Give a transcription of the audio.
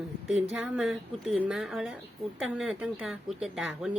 ตื่นเช้ามากูตื่นมาเอาแล้วกูตั้งหน้าตั้งตากูจะด่าคน